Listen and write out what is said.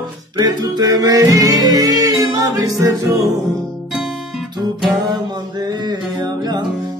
Pre tute me ima bisterďom. Tu pal mande avľal.